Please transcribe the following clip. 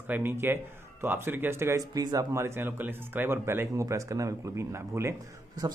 Subscribe नहीं किया है तो आपसे रिक्वेस्ट है गाइस, प्लीज़ आप हमारे चैनल को कर लें सब्सक्राइब और बेल आइकन को प्रेस करना बिल्कुल भी ना भूलें। तो सबसे